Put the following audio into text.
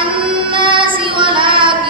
الناس ولكن.